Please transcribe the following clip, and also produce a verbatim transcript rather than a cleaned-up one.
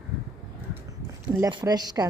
നല്ല ഫ്രഷ്.